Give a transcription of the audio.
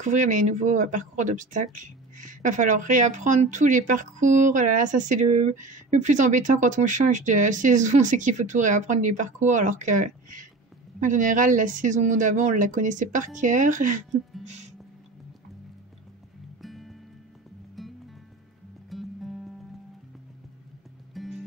Découvrir les nouveaux parcours d'obstacles. Va falloir réapprendre tous les parcours. Oh là là, ça c'est le plus embêtant quand on change de saison, c'est qu'il faut tout réapprendre les parcours, alors que en général la saison d'avant on la connaissait par cœur.